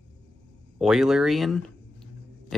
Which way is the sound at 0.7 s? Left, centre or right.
Centre.